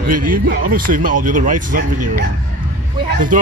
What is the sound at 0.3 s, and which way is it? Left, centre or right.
Speech, right.